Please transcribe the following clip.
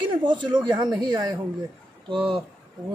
लेकिन बहुत से लोग यहाँ नहीं आए होंगे। तो।